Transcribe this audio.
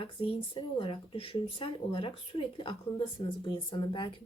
Zihinsel olarak, düşünsel olarak sürekli aklındasınız bu insanın. Belki